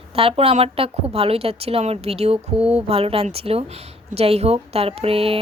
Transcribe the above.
তারপর আমারটা খুব ভালোই যাচ্ছিলো, আমার ভিডিও খুব ভালো টানছিল। যাই হোক, তারপরে।